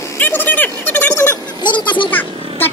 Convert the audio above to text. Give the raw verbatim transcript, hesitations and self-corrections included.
आपने देखा होगा कि पंजाबी के अंदर लिव इनकैशमेंट का।